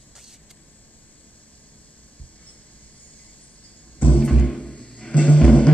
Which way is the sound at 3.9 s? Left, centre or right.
Left.